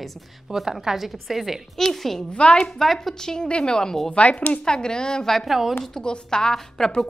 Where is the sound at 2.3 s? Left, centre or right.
Left.